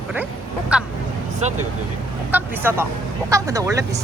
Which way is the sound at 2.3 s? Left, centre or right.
Centre.